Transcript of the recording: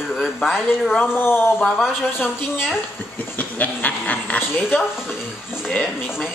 Buy a little rum or bavash or something there. You see it up? Yeah, make my